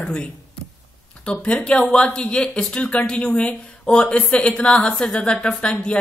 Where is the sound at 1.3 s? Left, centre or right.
Centre.